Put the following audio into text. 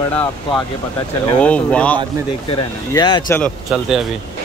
बड़ा आपको आगे पता चलेगा, तो वीडियो बाद में देखते रहना। या चलो चलते हैं अभी।